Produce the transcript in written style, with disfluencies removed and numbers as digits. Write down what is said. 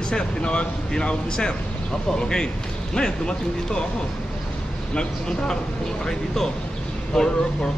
Sir, tinawag ni sir. Opo. Okay. Ngayon, dumating dito ako. Pumunta kayo dito. For